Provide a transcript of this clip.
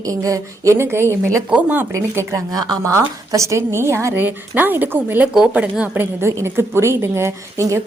எங்க என்னங்க என் மேல கோமா அப்படின்னு கேட்குறாங்க. ஆமா, ஃபர்ஸ்ட் நீ யாரு, நான் எதுக்கு உன் மேல கோவப்படணும் அப்படிங்கிறது எனக்கு புரியுதுங்க. நீங்க